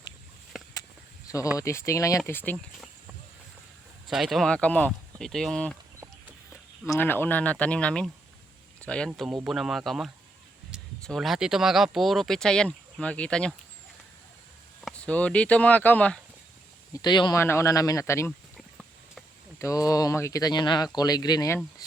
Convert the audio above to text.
So testing lang yan, testing. So ito mga kama. So ito yung mga nauna na tanim namin. So ayan, tumubo na mga kama. So lahat ito mga kama, puro pechay yan. Makikita nyo. So dito mga kama, ito yung mga nauna namin na tanim. Ito makikita nyo na kulay green na yan.